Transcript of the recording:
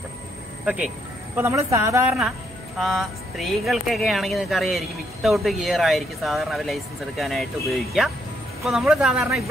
Okay, അപ്പോൾ നമ്മൾ സാധാരണ സ്ത്രീകൾക്കൊക്കെ ആണെങ്കിൽ നിങ്ങൾക്ക് അറിയായിരിക്കും വിത്തൗട്ട് ഗിയർ ആയിരിക്കും സാധാരണ അവർ ലൈസൻസ് എടുക്കാനായിട്ട് ഉപയോഗിക്കുക. അപ്പോൾ നമ്മൾ സാധാരണ.